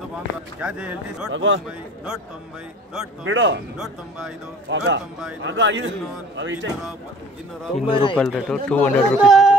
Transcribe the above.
200 ರೂಪಾಯಿ rate, 200 rupees.